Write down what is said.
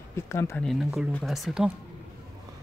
입간판에 있는 걸로 봐서도.